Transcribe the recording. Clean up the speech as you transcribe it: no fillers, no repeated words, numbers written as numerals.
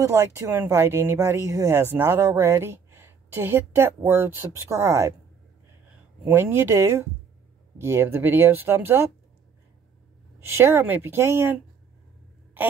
Would like to invite anybody who has not already to hit that word subscribe. When you do, give the videos thumbs up, share them if you can,